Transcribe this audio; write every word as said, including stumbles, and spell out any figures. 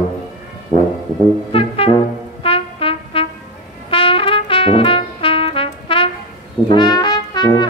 (no speech)